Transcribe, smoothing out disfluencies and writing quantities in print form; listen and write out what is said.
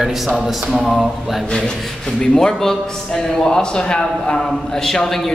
Already saw the small library. So there'll be more books, and then we'll also have a shelving unit.